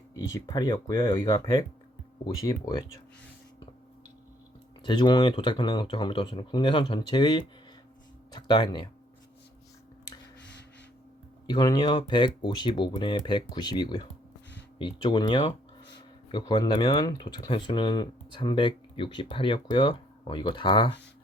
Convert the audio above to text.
28이었고요. 여기가 155였죠. 제주공항의 도착 편당 도착 화물 톤수는 국내선 전체의 작다 했네요. 이거는요 155분의 190이고요. 이쪽은요 이거 구한다면 도착 편수는 368이었고요. 이거 다.